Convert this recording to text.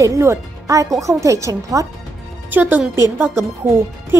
Đến lượt, ai cũng không thể tránh thoát. Chưa từng tiến vào cấm khu thì.